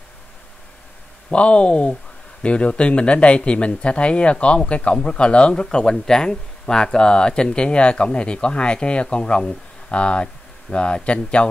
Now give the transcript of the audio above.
Wow! Điều đầu tiên mình đến đây thì mình sẽ thấy có một cái cổng rất là lớn, rất là hoành tráng. Và ở trên cái cổng này thì có hai cái con rồng tranh châu.